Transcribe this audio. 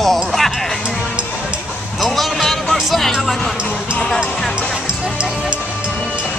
All right. Don't let them out of our sight. No, I got.